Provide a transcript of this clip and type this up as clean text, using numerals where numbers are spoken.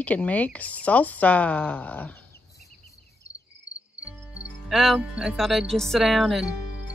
We can make salsa. Well, I thought I'd just sit down and